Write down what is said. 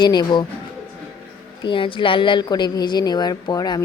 নেব। পেঁয়াজ লাল লাল করে ভেজে নেওয়ার পর আমি।